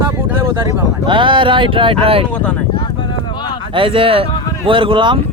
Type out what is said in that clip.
হ্যাঁ, right right right. এই যে বইয়ের গোলাম।